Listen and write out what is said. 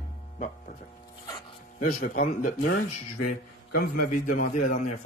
Bon, parfait. Là, je vais prendre le pneu, je vais, comme vous m'avez demandé la dernière fois,